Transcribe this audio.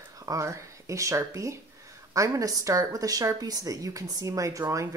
Are a Sharpie. I'm going to start with a Sharpie so that you can see my drawing.